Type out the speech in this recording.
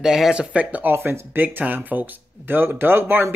That has affected the offense big time, folks. Doug Martin.